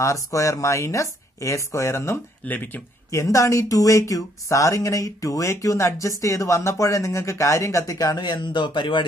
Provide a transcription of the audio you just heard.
R square minus A square എന്നും ലഭിക്കും. എന്താണ് ഈ 2AQ? Sir ഇങ്ങനെ ഈ 2AQ എന്ന് അഡ്ജസ്റ്റ് ചെയ്ത് വന്നപ്പോഴേ നിങ്ങൾക്ക് കാര്യം കത്തിക്കാണും എന്തോ പരിപാടി.